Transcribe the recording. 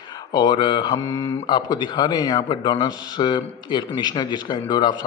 और हम आपको दिखा रहे हैं यहाँ पर डोनस एयर कंडीशनर, जिसका इंडोर आप।